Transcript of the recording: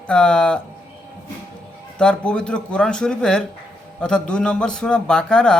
তার পবিত্র কোরআন শরীফের অর্থাৎ 2 নম্বর সূরা বাকারা।